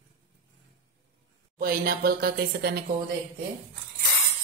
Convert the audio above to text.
Pineapple का कैसे करने को वो देखते।